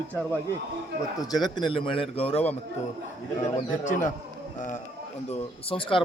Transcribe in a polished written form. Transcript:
ವಿಚಾರವಾಗಿ ಇವತ್ತು ಜಗತ್ತಿನಲ್ಲಿ ಮಹಿಳೆಯರ ಗೌರವ ಮತ್ತು ಒಂದು ಹೆಚ್ಚಿನ ಒಂದು ಸಂಸ್ಕಾರ.